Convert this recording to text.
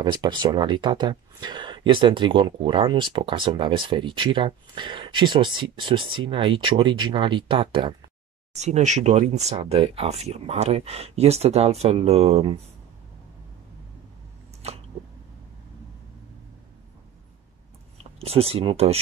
Aveți personalitatea, este în trigon cu Uranus, pe o casă unde aveți fericirea și susține aici originalitatea. Ține și dorința de afirmare, este de altfel susținută.